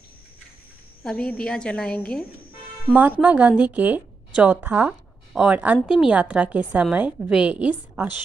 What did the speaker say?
अभी दिया जलाएंगे। महात्मा गांधी के चौथा और अंतिम यात्रा के समय वे इस आश्रम।